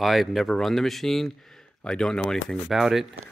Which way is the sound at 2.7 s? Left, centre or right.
Centre.